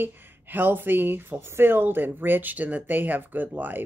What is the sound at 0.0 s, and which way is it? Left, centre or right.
Speech, right.